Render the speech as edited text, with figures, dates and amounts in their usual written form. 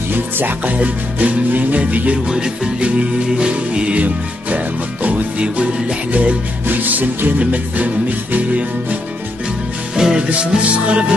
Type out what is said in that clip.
Yettɛeqqal mmi ad yerwel fell-i, tameṭṭut-iw n leḥlal, wissen kan ma temmekti. Ad as-nesxerb.